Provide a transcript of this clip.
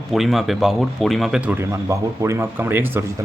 পরিমাপে ত্রুটির মান, বাহুর পরিমাপকে আমরা এক্স ধরেছি, তাহলে।